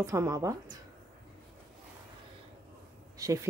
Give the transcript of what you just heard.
نشوفها مع بعض. شايفين؟